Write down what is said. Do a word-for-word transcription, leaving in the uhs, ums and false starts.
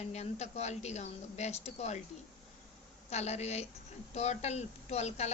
ఎంత క్వాలిటీగా ఉందో, best quality. Colour total twelve colour.